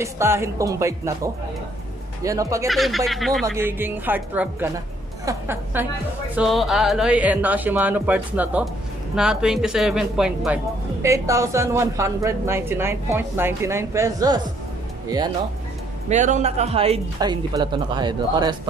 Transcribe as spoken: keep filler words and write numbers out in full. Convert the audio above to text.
Listahin tong bike na to. Yan o, pag ito yung bike mo, magiging heartthrob ka na. So, alloy and naka Shimano parts na to na twenty-seven point five. eight thousand one hundred ninety-nine point nine nine pesos. Yan o. Merong naka-hide. Ay, hindi pala to naka-hide. Pares.